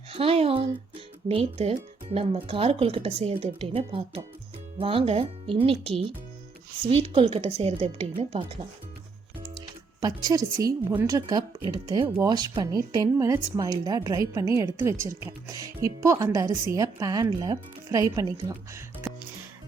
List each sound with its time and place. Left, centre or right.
0.1 s speech: right